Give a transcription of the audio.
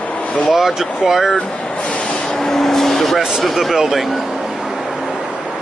The lodge acquired the rest of the building.